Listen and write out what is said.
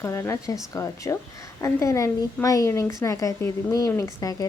చేసుకోవాలన్నా చేసుకోవచ్చు. అంతేనండి, మా ఈవినింగ్ స్నాక్ అయితే ఇది. మీ ఈవినింగ్ స్నాక్.